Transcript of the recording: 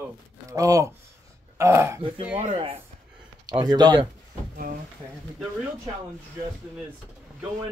Oh. Where's your water at? Oh, here we go. Oh, okay. The real challenge, Justin, is going.